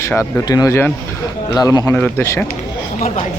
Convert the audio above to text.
7 দুটি নৌযান লালমোহনের উদ্দেশ্যে।